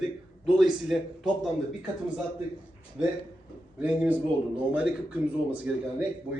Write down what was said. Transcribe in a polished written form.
Dolayısıyla toplamda bir katımızı attık ve rengimiz bu oldu. Normalde kıpkırmızı olması gereken renk bu.